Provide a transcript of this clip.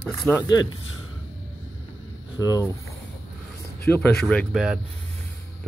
That's not good. So, fuel pressure reg's bad.